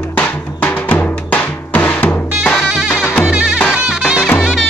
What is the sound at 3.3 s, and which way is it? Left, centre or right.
Music, right.